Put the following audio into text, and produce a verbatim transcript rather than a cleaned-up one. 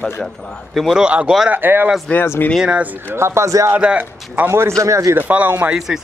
Rapaziada, tamo junto. Demorou? Agora elas, vem as meninas. Rapaziada, amores da minha vida. Fala uma aí, vocês.